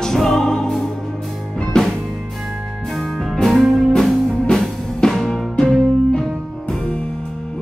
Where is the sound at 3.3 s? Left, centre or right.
Centre.